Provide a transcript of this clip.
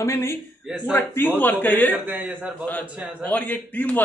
हमें नहीं, पूरा टीम वर्क है ये। करते हैं ये सर, बहुत अच्छे हैं सर। और ये टीम वर्क।